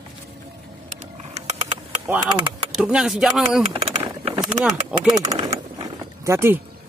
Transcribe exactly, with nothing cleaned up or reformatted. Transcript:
Wow, truknya kasih jalan. Kasihnya. Oke. Hati-hati.